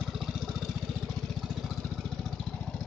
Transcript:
(no speech)